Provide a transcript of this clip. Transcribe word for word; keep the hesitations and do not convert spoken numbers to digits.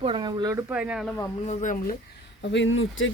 തുടങ്ങാം. വിളവെടുപ്പ് അതിനാണ് വന്നത് നമ്മൾ. അപ്പോൾ ഇന്ന് ഉച്ചയ്ക്ക്.